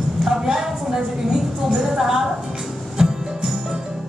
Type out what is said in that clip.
Help jij ons om deze unieke tool binnen te halen?